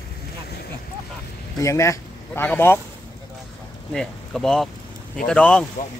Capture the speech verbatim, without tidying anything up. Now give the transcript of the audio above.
นี่อย่างนะปลากระบอก นี่กระบอกนี่กระดอง บอกมี